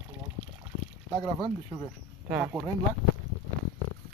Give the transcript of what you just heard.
Tá gravando? Deixa eu ver. Tá. Tá correndo lá?